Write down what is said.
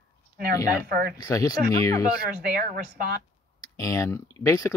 There in Bedford. So here's some news. Voters there respond. And basically,